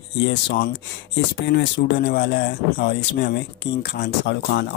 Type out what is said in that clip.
ये song Spain में shoot होने वाला है और इसमें हमें किंग खान, शाहरुख खान।